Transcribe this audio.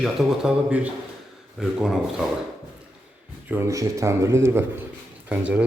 Yataq otağı, bir qonaq otağı. Görünüşü təmirlidir və pəncərə.